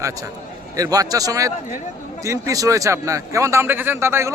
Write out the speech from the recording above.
আচ্ছা, এর বাচ্চা সমেত 3 পিস রয়েছে আপনার। কেমন দাম রেখেছেন দাদা এগুলো?